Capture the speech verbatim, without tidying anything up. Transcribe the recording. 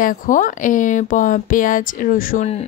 দেখো, এ পেঁয়াজ, রসুন।